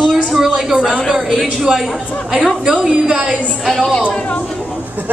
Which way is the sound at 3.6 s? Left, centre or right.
Centre.